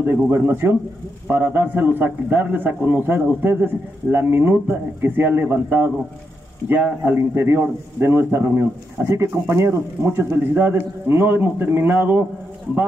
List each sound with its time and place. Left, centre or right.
0.0 s a man's voice: right